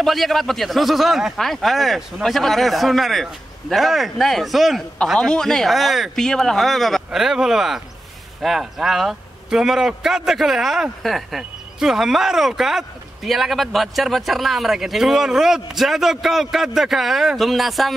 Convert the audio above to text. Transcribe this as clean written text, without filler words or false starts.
बलिया के बात बतिया। सुन सुन सुन। ए, कैसे अरे सुन रे। नहीं सुन। हमू नहीं पिए वाला हम। ए बाबा, अरे भोलवा। हां का हो? तू हमारा औकात देखले? हां, तू हमारा औकात पियला के बाद भच्चर भच्चर ना हमरा के, ठीक। तू रोज जादव का औकात देखा है। तुम नशा।